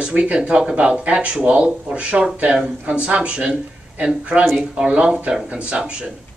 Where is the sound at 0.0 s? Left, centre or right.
Right.